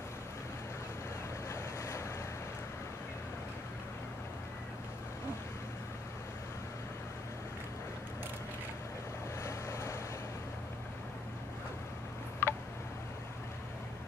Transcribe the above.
(no speech)